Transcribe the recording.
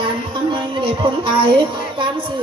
ารทำให้ได้ผลหลาย การซื้อ